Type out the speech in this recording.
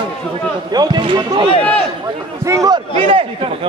Ia uite, Singur, vine!